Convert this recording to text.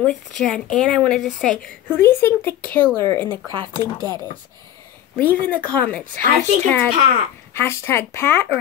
With Jen, and I wanted to say, who do you think the killer in The Crafting Dead is? Leave in the comments. I think it's Pat. Hashtag Pat or